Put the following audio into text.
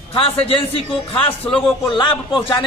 खास एजेंसी को, खास लोगों को लाभ पहुंचाने।